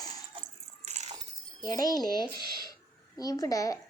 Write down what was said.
ഇടയിൽ ഇവിടെ.